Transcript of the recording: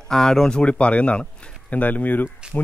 Add ons കൂടി പറയുന്നതാണ്. എന്തായാലും ഈ ഒരു